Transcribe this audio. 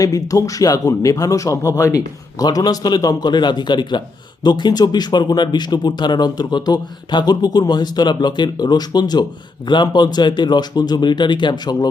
বিধ্বংসী আগুন নেভানো সম্ভব হয়নি। ঘটনাস্থলে দমকলের আধিকারিকরা। দক্ষিণ 24 পরগনার বিষ্ণুপুর থানার অন্তর্গত ঠাকুরপুকুর মহেশতলা ব্লকের রসপুঞ্জ গ্রাম পঞ্চায়েতের রসপুঞ্জ মিলিটারি ক্যাম্প সংলগ্ন।